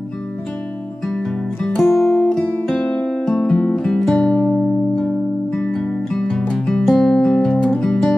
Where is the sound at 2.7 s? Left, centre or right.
Centre.